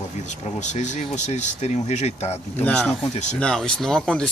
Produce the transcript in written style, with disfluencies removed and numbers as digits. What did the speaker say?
Vidas para vocês e vocês teriam rejeitado. Então isso não aconteceu? Não, isso não aconteceu.